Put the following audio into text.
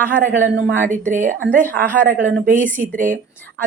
ಆಹಾರಗಳನ್ನು ಮಾಡಿದರೆ, ಅಂದರೆ ಆಹಾರಗಳನ್ನು ಬೇಯಿಸಿದರೆ.